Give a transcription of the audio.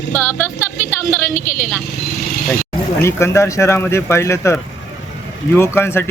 प्रस्थापित आमदारांनी केलेला आहे. आणि कंधार शहरामध्ये पाहिलं तर युवकांसाठी.